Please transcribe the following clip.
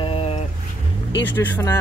Is dus vanavond.